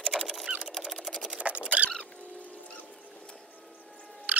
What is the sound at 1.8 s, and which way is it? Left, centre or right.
Rodents, right.